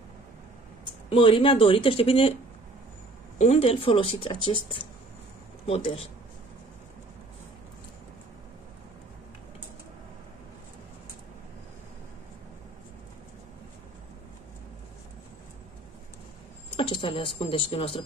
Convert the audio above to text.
mărimea dorită și depinde unde îl folosiți acest model. Acesta le ascunde și dumneavoastră.